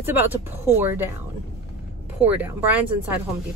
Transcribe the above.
It's about to pour down. Pour down. Brian's inside Home Depot.